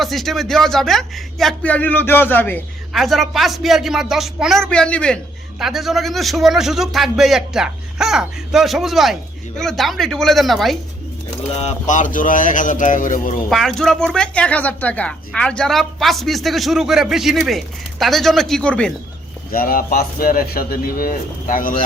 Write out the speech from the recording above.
সিস্টেমে দেওয়া যাবে, এক পেয়ার নিলেও দেওয়া যাবে। আর যারা 5 পেয়ার কিংবা 10-15 পেয়ার নেবেন তাদের জন্য কিন্তু সুবর্ণ সুযোগ থাকবেই একটা। হ্যাঁ, তো সবুজ ভাই, এগুলো দামটা একটু বলে দেন না ভাই। এগুলা পার জোড়া 1000 টাকা করে পড়বো। পার জোড়া পড়বে 1000 টাকা। আর যারা 5 পিস থেকে শুরু করে বেশি নেবে তাদের জন্য কি করবেন? যারা 5 পেয়ার একসাথে নিবে তাহলে।